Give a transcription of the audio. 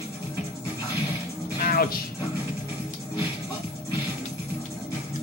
Ouch.